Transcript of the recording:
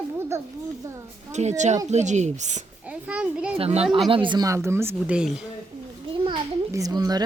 Bu da. Ketçaplı cips. Sen bile Tamam ama bizim aldığımız bu değil. Benim adım Biz bunları